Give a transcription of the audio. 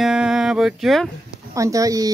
Bocah. अन्त।